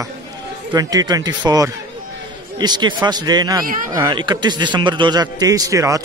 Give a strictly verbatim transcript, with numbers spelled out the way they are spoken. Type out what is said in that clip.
Twenty twenty four इसके first day ना इकतीस दिसंबर दो हज़ार तेईस की रात।